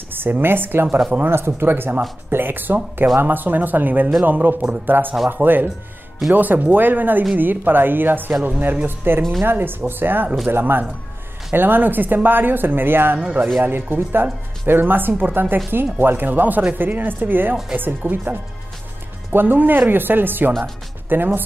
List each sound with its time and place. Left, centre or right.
0.1 s speech: right
0.8 s speech: centre
1.2 s speech: right